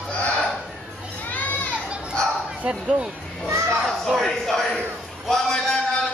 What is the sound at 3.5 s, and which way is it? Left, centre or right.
Speech, right.